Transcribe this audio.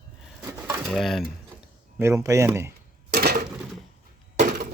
Ayan. Meron pa yan eh.